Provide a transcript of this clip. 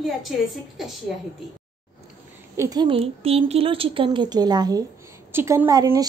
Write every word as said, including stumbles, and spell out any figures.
आजची रेसिपी कशी आहे ती. इथे मी तीन किलो चिकन घेतलेलं आहे. Chicken marination.